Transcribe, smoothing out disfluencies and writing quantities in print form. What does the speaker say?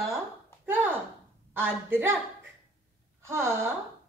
क अदरक। ह।